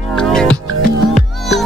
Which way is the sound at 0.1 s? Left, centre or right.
Centre.